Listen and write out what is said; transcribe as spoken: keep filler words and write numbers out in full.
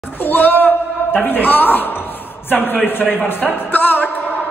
Ła! Dawidek, zamknąłeś wczoraj warsztat? Tak!